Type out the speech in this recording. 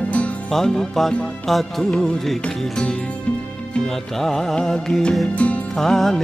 පළුපත් අතුරිකිලි නටා ගිය.